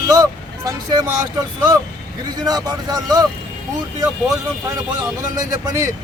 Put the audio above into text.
సంక్షేమ హాస్టల్స్లో, గిరిజన పాఠశాలలో పూర్తిగా భోజనం, సరైన భోజనం అందడంని చెప్పని.